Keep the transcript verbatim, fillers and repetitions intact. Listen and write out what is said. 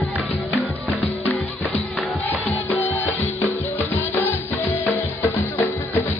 (no speech)